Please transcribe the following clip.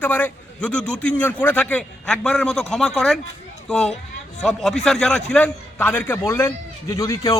পারে, যদি দু তিনজন করে থাকে একবারের মতো ক্ষমা করেন। তো সব অফিসার যারা ছিলেন তাদেরকে বললেন যে যদি কেউ।